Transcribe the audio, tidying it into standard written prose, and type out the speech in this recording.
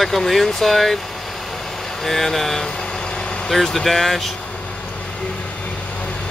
On the inside, and there's the dash.